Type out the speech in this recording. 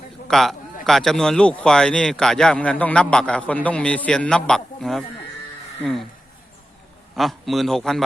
กะจำนวนลูกควายนี่กะยากเหมือนกันต้องนับบักอ่ะคนต้องมีเซียนนับบักนะครับ อ่ะ16,000 บาท